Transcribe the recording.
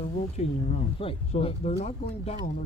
They're rotating around. Right. So they're not going down. They're